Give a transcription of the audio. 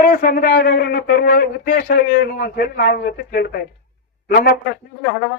ಸಮುದಾಯದವರನ್ನು ತರುವ ಉದ್ದೇಶ ಏನು ಅಂತ ಹೇಳಿ ನಾವು ಇವತ್ತು ಕೇಳ್ತಾ ಇದ್ದೀವಿ. ನಮ್ಮ ಪ್ರಶ್ನೆಗಳು ಹಲವಾರು.